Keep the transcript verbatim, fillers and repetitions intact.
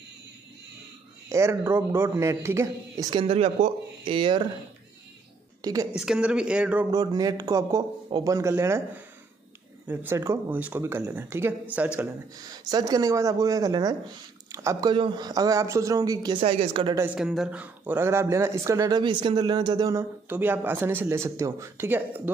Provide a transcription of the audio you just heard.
Air drop dot net, ठीक है। इसके अंदर भी आपको एयर, ठीक है, इसके अंदर भी air drop dot net को आपको ओपन कर लेना है, वेबसाइट को, और इसको भी कर लेना है, ठीक है, सर्च कर लेना है। सर्च करने के बाद आपको क्या कर लेना है, आपका जो, अगर आप सोच रहे हो कि कैसे आएगा इसका डाटा इसके अंदर, और अगर आप लेना इसका डाटा भी इसके अंदर लेना चाहते हो ना, तो भी आप आसानी से ले सकते हो, ठीक है।